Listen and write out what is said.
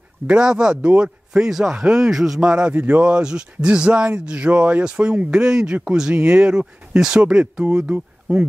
gravador, fez arranjos maravilhosos, design de joias, foi um grande cozinheiro e, sobretudo, um